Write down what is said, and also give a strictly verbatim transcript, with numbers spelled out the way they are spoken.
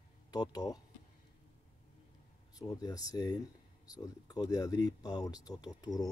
Total. So what they are saying, so because there are three pounds total, two.